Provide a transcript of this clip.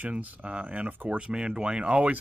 And of course, me and Dwayne always